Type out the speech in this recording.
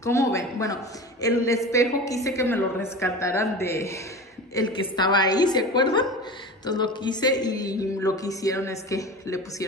¿Cómo ven? Bueno, el espejo quise que me lo rescataran de el que estaba ahí, ¿se acuerdan? Entonces lo quise y lo que hicieron es que le pusieron